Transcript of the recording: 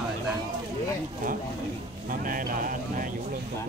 Đó. Hôm nay là anh Vũ Luân cùng.